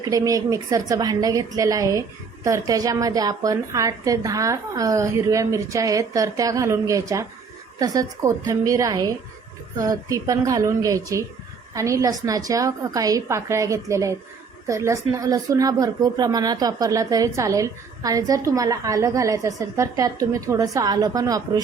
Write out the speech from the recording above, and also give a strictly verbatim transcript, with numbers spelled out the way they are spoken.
इकडे मी एक मिक्सरचं भांडं घेतलेलं आहे, तर त्याच्यामध्ये आपण आठ ते दहा हिरव्या मिरच्या आहेत, तर त्या घालून घ्यायच्या. तसंच कोथिंबीर आहे, ती पण घालून घ्यायची आणि लसणाच्या काही पाकळ्या घेतलेल्या आहेत. तर लसण लसूण हा भरपूर प्रमाणात वापरला तरी चालेल आणि जर तुम्हाला आलं घालायचं असेल तर त्यात तुम्ही थोडंसं आलं पण वापरू.